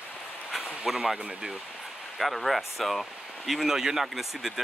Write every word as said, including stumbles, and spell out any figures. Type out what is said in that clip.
What am I gonna do? Gotta rest. So even though you're not gonna see the difference.